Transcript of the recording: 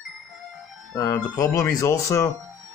The problem is also